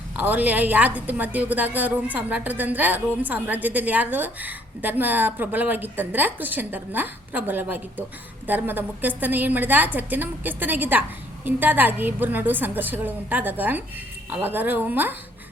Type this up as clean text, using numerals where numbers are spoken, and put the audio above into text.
ಅವ್ರಲ್ಲಿ ಯಾವ್ದಿತ್ತು ಮಧ್ಯಯುಗದಾಗ Rome ಸಾಮ್ರಾಟದಂದ್ರೆ, Rome ಸಾಮ್ರಾಜ್ಯದಲ್ಲಿ ಯಾರ್ದು ಧರ್ಮ ಪ್ರಬಲವಾಗಿತ್ತಂದ್ರೆ ಕ್ರಿಶ್ಚಿಯನ್ ಧರ್ಮ ಪ್ರಬಲವಾಗಿತ್ತು. ಧರ್ಮದ ಮುಖ್ಯಸ್ಥನ ಏನು ಮಾಡಿದ? ಚರ್ಚಿನ ಮುಖ್ಯಸ್ಥನಾಗಿದ್ದ. ಇಂಥದ್ದಾಗಿ ಇಬ್ಬರ ನಡುವೆ ಸಂಘರ್ಷಗಳು ಉಂಟಾದಾಗ ಅವಾಗ ರೋಮ.